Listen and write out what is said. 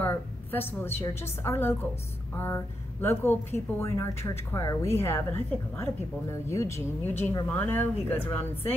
Our festival this year, just our locals, our local people in our church choir. We have, and I think a lot of people know Eugene Romano. He goes around and sings.